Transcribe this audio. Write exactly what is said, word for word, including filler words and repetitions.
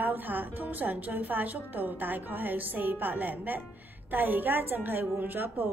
Router，通常最快速度大概係四百零 M，但係而家淨係換咗部。